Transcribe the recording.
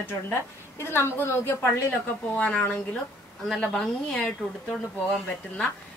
ഇത് നമുക്ക് നോക്കിയാൽ പള്ളിയിലൊക്കെ പോകാനാണെങ്കിലും നല്ല ഭംഗിയായിട്ട് ഉടുത്തോണ്ട് പോകാൻ പറ്റുന്ന.